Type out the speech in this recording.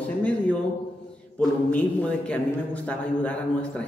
Se me dio por lo mismo de que a mí me gustaba ayudar a nuestra